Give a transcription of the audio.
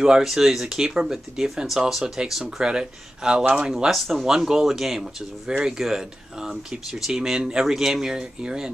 You obviously as a keeper, but the defense also takes some credit, allowing less than one goal a game, which is very good. Keeps your team in every game you're in.